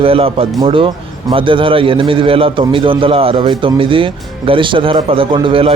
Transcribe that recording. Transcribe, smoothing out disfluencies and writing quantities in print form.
వేల 13, మధ్య ధర 8,969, గరిష్ట ధర 11,000.